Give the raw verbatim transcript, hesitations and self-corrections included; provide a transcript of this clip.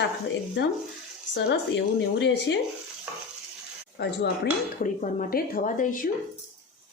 એકદમ સરસ એવું ને એવું રહેશે. હજુ આપણે થોડીક વાર માટે થવા દઈશું.